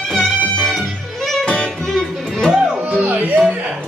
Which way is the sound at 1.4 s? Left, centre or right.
Centre.